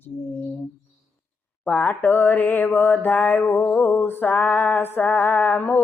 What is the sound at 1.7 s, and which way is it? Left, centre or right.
Mantra, left.